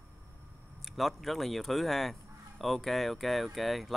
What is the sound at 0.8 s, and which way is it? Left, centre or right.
Speech, centre.